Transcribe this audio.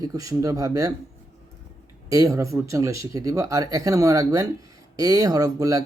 খুব সুন্দরভাবে এই হরফের উচ্চারণগুলো শিখিয়ে দিব। আর এখানে মনে রাখবেন, এই হরফগুলা।